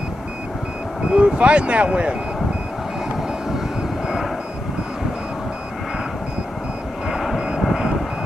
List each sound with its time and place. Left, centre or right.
1.1 s speech: centre
7.1 s vehicle: centre